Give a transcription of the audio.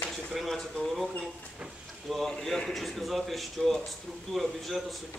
2013 року, то я хочу сказати, що структура бюджету суттєво.